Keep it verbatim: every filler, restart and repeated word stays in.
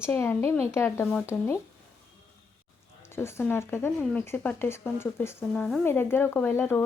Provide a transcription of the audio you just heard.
చేయండి, మీకే అర్థమవుతుంది. చూస్తున్నారు కదా, నేను మిక్సీ పట్టేసుకొని చూపిస్తున్నాను. మీ దగ్గర ఒకవేళ రో